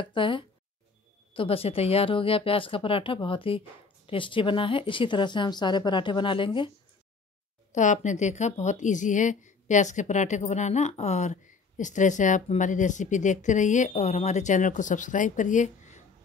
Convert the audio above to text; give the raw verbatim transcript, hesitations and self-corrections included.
लगता है। तो बस ये तैयार हो गया प्याज का पराठा, बहुत ही टेस्टी बना है। इसी तरह से हम सारे पराठे बना लेंगे। तो आपने देखा बहुत इजी है प्याज के पराठे को बनाना। और इस तरह से आप हमारी रेसिपी देखते रहिए और हमारे चैनल को सब्सक्राइब करिए।